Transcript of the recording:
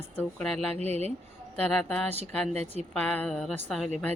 मस्त उकडायला लागलेले. तर आता अशी कांद्याची रस्सावाली भाजी.